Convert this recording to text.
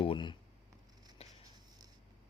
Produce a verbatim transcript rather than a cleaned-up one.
น